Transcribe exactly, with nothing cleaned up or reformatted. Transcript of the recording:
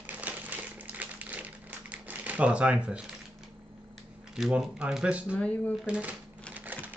Oh, that's Iron Fist. Do you want Iron Fist? No, you open it.